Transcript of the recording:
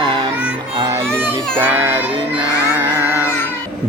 আলিফ তার নাম।